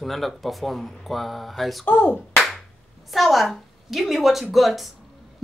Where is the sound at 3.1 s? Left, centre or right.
Centre.